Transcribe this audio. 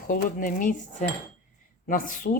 Холодне місце на суд.